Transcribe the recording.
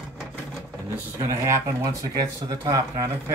And this is going to happen once it gets to the top kind of